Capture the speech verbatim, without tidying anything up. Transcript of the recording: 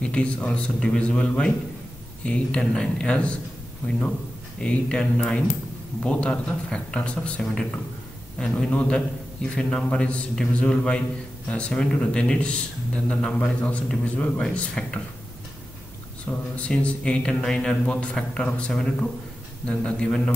It is also divisible by eight and nine. As we know, eight and nine both are the factors of seventy-two, and we know that if a number is divisible by uh, seventy-two, then it's then the number is also divisible by its factor. So since eight and nine are both factor of seventy-two, then the given number